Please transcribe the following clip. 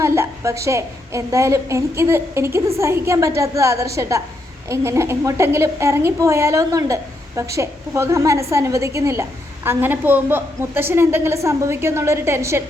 അല്ല, പക്ഷേ എന്തായാലും എനിക്കിത് സഹിക്കാൻ പറ്റാത്തത് ആദർശേട്ടാ. എങ്ങനെ എങ്ങോട്ടെങ്കിലും ഇറങ്ങിപ്പോയാലോ എന്നുണ്ട്. പക്ഷേ പോകാൻ മനസ്സനുവദിക്കുന്നില്ല. അങ്ങനെ പോകുമ്പോൾ മുത്തശ്ശൻ എന്തെങ്കിലും സംഭവിക്കുമെന്നുള്ളൊരു ടെൻഷൻ.